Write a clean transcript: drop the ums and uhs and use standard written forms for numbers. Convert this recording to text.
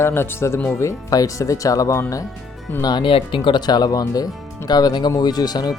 నచ్చుతుంది movie. Fights అది చాలా బాగున్నాయి. నాని యాక్టింగ్ కూడా చాలా బాగుంది. ఇంకా ఆ విధంగా మూవీ చూశాను.